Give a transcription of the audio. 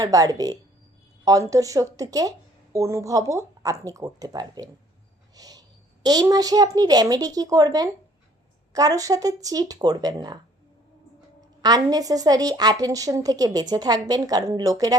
বাড়বে, অন্তর্শক্তিকে অনুভবও আপনি করতে পারবেন। এই মাসে আপনি রেমেডি কী করবেন? কারোর সাথে চিট করবেন না, আননেসেসারি অ্যাটেনশন থেকে বেঁচে থাকবেন, কারণ লোকেরা।